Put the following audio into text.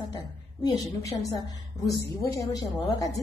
Satani, uyezve nekushandisa ruzivo chairwo chairwo rwavakadzidza.